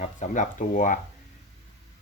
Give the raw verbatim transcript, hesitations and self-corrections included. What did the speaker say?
ครับสำหรับตัว